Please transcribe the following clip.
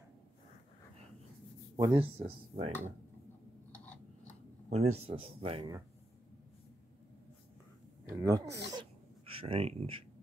What is this thing? What is this thing? It looks strange.